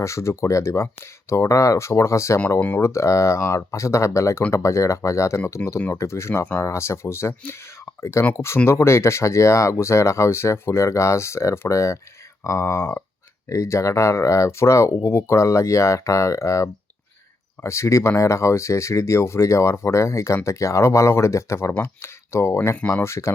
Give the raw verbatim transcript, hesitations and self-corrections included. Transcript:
সুযোগ করিয়া দিবা। তো ওটা সবার কাছে আমার অনুরোধ। আর পাশে থাকা বেল আইকনটা বাজিয়ে রাখবা, যাতে নতুন নতুন নোটিফিকেশন আপনার কাছে পৌঁছে। এখানে খুব সুন্দর করে এটা সাজিয়া গুছাইয়া রাখা হয়েছে, ফুলের গাছ, এরপরে এই জায়গাটার পুরা উপভোগ করার লাগিয়া একটা সিঁড়ি বানায় রাখা হয়েছে। সিঁড়ি দিয়ে উপরে যাওয়ার পরে এখান থেকে আরো ভালো করে দেখতে পারবা। তো অনেক মানুষ এখানে।